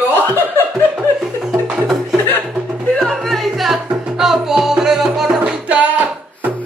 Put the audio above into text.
La reina, la pobre, la pata puta.